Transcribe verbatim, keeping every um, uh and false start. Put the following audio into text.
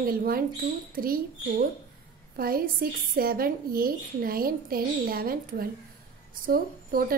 One two three four five six seven eight nine ten eleven twelve. So total.